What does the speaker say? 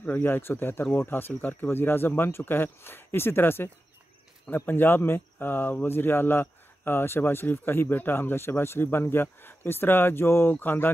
या 173 वोट हासिल करके वज़ीर आज़म बन चुका है। इसी तरह से पंजाब में वज़ीर आला शहबाज शरीफ का ही बेटा हमज़ा शहबाज शरीफ बन गया। तो इस तरह जो ख़ानदानी।